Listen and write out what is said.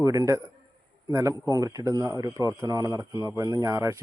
വീടിന്റെ നിലം കോൺക്രീറ്റ് ഇടുന്ന ഒരു പ്രവർത്തനമാണ് നടക്കുന്നത്. അപ്പോൾ ഇന്ന് ഞായറാഴ്ച.